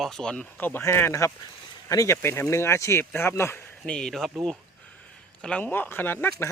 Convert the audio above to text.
สวนเก๊าบ่าห้านะครับ อันนี้จะเป๋นแหมนึ่งอาชีพนะครับเนาะ นี่ดูครับ ดู ก่ำลังเหมาะขนาดนักนะ